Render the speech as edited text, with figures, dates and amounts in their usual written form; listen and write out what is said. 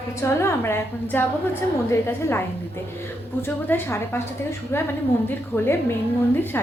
চলো আমরা এখন যাব হচ্ছে মন্দিরের কাছে লাইন দিতে। পুজো বোধহয় 5:30 থেকে শুরু হয়, মানে মন্দির খোলে, মেন মন্দির।